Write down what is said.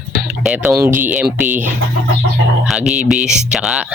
Etong GMP, Hagibis, tsaka